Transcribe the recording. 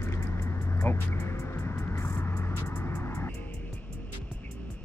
Oh.